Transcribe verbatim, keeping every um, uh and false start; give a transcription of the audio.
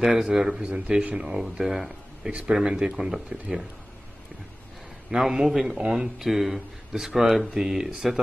That is a representation of the experiment they conducted here. Now moving on to describe the setup.